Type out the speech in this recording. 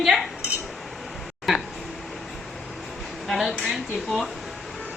Hello friends, இப்போது.